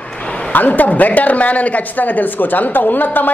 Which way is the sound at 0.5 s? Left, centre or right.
Left.